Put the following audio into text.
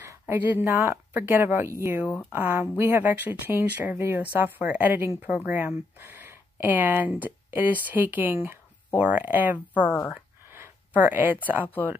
I did not forget about you. We have actually changed our video software editing program, and it is taking forever for it to upload.